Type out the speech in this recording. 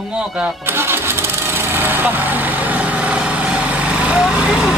Mo ka.